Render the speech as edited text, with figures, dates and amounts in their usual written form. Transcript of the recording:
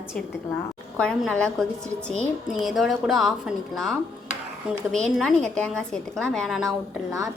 எடுத்துக்கலாம். குழம்பு நல்லா கொதிச்சிருச்சு. நீங்கள் இதோட கூட ஆஃப் பண்ணிக்கலாம். உங்களுக்கு வேணும்னா நீங்கள் தேங்காய் சேர்த்துக்கலாம், வேணான்னா விட்டுடலாம்.